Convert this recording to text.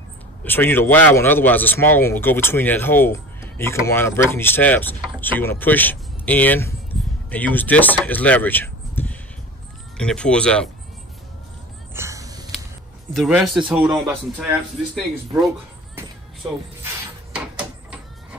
That's why you need a wide one, otherwise the small one will go between that hole and you can wind up breaking these tabs. So you want to push in and use this as leverage, and it pulls out. The rest is held on by some tabs. This thing is broke, so.